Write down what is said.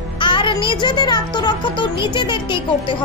আর নিজেদের আত্মরক্ষা তো নিজেদেরকেই করতে হবে।